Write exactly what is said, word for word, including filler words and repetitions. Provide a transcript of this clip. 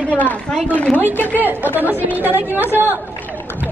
では最後にもう一曲お楽しみいただきましょう。